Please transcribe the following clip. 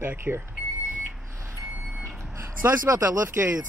Back here. It's nice about that lift gate.